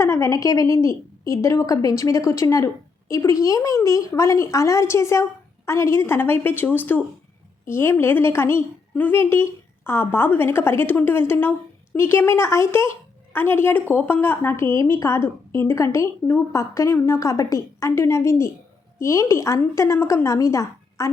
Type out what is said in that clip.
తన వెనకే వెళ్ళింది. ఇద్దరు ఒక బెంచ్ మీద కూర్చున్నారు. ఇప్పుడు ఏమైంది, వాళ్ళని అలా అరిచేశావు అని అడిగింది తన వైపే చూస్తూ. ఏం లేదులే, కానీ నువ్వేంటి ఆ బాబు వెనక పరిగెత్తుకుంటూ వెళ్తున్నావు, నీకేమైనా అయితే అని అడిగాడు కోపంగా. నాకేమీ కాదు, ఎందుకంటే నువ్వు పక్కనే ఉన్నావు కాబట్టి అంటూ నవ్వింది. ఏంటి అంత నమ్మకం నా మీద?